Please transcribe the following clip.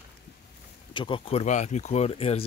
Csak akkor vált, mikor érzi.